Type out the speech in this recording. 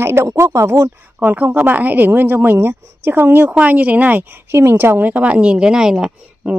Hãy động cuốc và vun, còn không các bạn hãy để nguyên cho mình nhé. Chứ không như khoai như thế này, khi mình trồng đấy các bạn nhìn cái này là.